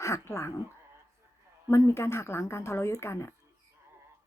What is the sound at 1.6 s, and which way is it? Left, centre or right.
A woman's voice, left.